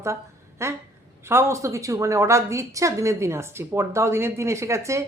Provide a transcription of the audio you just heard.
হ্যাঁ, সমস্ত কিছু মানে অর্ডার দিচ্ছে আর দিনের দিন আসছে। পর্দাও দিনের দিন এসে গেছে।